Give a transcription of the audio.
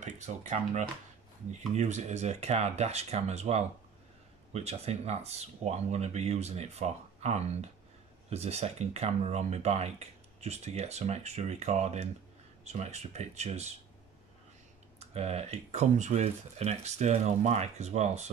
Pixel camera, and you can use it as a car dash cam as well, which I think that's what I'm going to be using it for, and as a second camera on my bike, just to get some extra recording, some extra pictures. It comes with an external mic as well, so